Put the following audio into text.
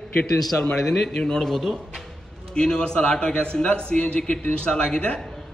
Kit install ಮಾಡಿದ್ದೀನಿ, ನೀವು ನೋಡ್ಬೋದು. ಯೂನಿವರ್ಸಲ್ ಆಟೋ ಗ್ಯಾಸಿಂದ CNG kit install ಆಗಿದೆ.